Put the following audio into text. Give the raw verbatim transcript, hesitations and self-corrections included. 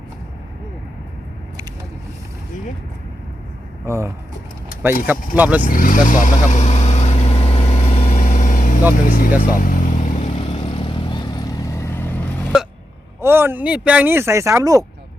เออ ไปอีกครับรอบละสี่กระสอบนะครับผม รอบหนึ่งสี่กระสอบ โอ้นี่แปลงนี้ใส่สามลูก